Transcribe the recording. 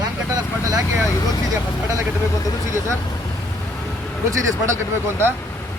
ನಾನು ಕಟ್ಟಲ್ಲ ಸ್ಪಾಟಲ್ಲಿ. ಯಾಕೆ? ರೂಲ್ಸ್ ಇದೆಯಾ ಸ್ಪಾಟಲ್ಲೇ ಕಟ್ಟಬೇಕು ಅಂತ? ರೂಲ್ಸ್ ಇದೆಯಾ ಸರ್? ರೂಲ್ಸ್ ಇದೆಯಾ ಸ್ಪಾಟಲ್ಲಿ ಕಟ್ಟಬೇಕು ಅಂತ?